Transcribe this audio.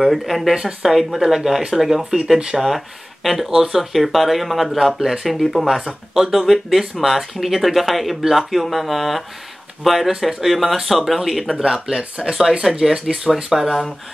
And then sa side mo talaga is talagang fitted siya. And also here, para yung mga droplets hindi pumasok. Although with this mask, hindi niya talaga kaya i-block yung mga viruses o yung mga sobrang liit na droplets. So I suggest this one is parang